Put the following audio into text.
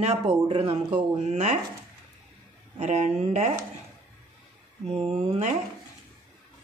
Powder നമുക്ക് 1, 2, 3.